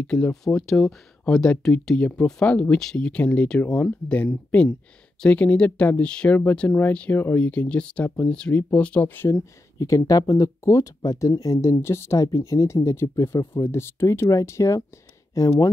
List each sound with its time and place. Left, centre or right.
0.0 s speech: centre
9.8 s speech: left